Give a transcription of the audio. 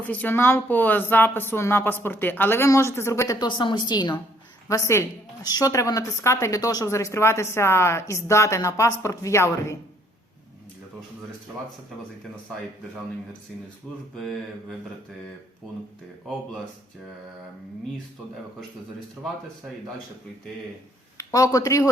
Професіонал по запису на паспорти, але ви можете зробити то самостійно. Василь, що треба натискати для того, щоб зареєструватися і здати на паспорт в Яворові? Для того, щоб зареєструватися, треба зайти на сайт Державної міграційної служби, вибрати пункти область, місто, де ви хочете зареєструватися, і далі пройти. О котрій